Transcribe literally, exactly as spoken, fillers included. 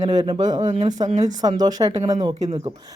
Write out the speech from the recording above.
ഇങ്ങനെ വരുമ്പോൾ ഇങ്ങനെ അങ്ങനെ സന്തോഷമായിട്ട് ഇങ്ങനെ നോക്കി നിൽക്കും.